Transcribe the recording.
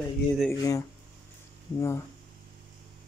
ये देखें ना।